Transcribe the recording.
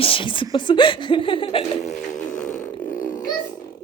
Eşek sıpası.